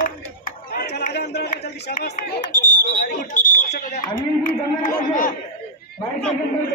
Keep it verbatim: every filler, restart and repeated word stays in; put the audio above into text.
चल आजा अंदर आजा जल्दी, शाबाश, very good. Anil ji Ganganagar से।